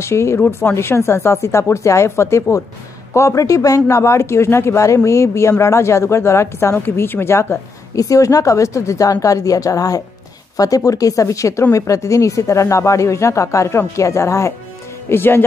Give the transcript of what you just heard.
Root foundation संस्था सीतापुर से आए फतेहपुर कोऑपरेटिव बैंक नाबार्ड की योजना के बारे में बीएम राणा जादूगर द्वारा किसानों के बीच में जाकर इस योजना का विस्तृत जानकारी दिया जा रहा है। फतेहपुर के सभी क्षेत्रों में प्रतिदिन इसी तरह नाबार्ड योजना का कार्यक्रम किया जा रहा है। इस जन।